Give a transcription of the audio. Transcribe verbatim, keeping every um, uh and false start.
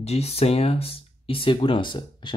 de senhas e segurança.